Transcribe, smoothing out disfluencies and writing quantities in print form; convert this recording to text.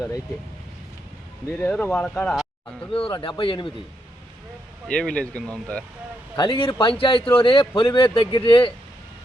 అయితే మీరు ఏదైనా వాళ్ళ కాడ 978. ఏ విలేజ్ కింద ఉందా? కలిగిరి పంచాయతీలోనే పొలిమేర దగ్గరే.